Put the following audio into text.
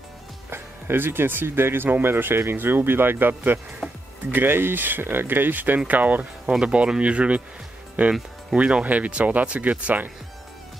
As you can see, there is no metal shavings. It will be like that grayish tan color on the bottom usually, and we don't have it, so that's a good sign.